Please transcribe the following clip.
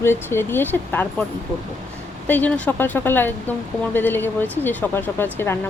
ছেড়ে দিয়ে এসে তারপর করবো। তাই জন্য সকাল সকাল একদম কোমর বেঁধে লেগে পড়েছি যে সকাল সকাল আজকে রান্না।